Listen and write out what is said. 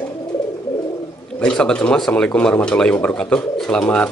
Baik sahabat semua, assalamualaikum warahmatullahi wabarakatuh. Selamat